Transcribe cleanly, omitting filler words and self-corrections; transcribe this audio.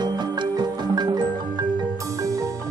(no speech)